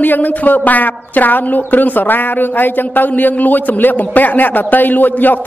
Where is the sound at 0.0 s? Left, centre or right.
Left.